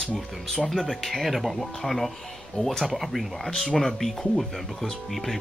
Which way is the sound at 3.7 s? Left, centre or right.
Centre.